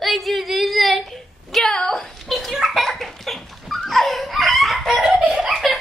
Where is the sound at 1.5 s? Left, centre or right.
Centre.